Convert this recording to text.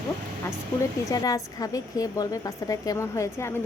আর স্কুলের টিচাররা আজ খাবে, খেয়ে বলবে পাস্তাটা কেমন হয়েছে। আমি।